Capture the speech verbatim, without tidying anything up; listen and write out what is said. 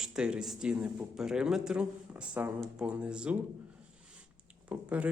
Чотири стіни по периметру, а саме по низу, по периметру.